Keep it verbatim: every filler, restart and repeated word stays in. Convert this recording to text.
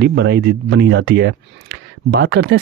बनाई बनी जाती है। बात करते हैं।